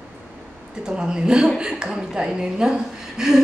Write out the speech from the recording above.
って止まんねんな。噛みたいねんな。